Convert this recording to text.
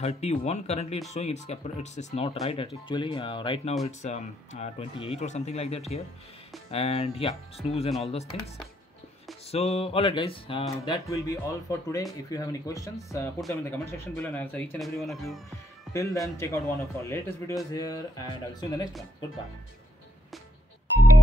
31 currently it's showing. It's not right actually. Right now it's 28 or something like that here. And yeah, snooze and all those things. So all right guys, that will be all for today. If you have any questions, put them in the comment section below and I'll answer each and every one of you. Till then, check out one of our latest videos here, and I'll see you in the next one. Goodbye.